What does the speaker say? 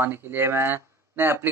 के लिए मैंने।